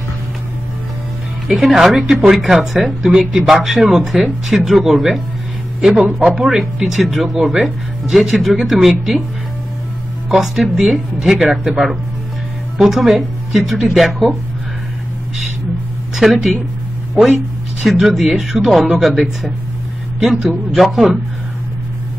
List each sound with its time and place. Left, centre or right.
1.5 s speech: centre
5.9 s speech: centre
6.2 s speech: centre
10.3 s speech: centre
16.2 s speech: centre